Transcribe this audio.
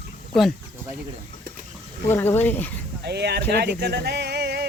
कोण? पोरग बाई. यार, गाडी कल नाही.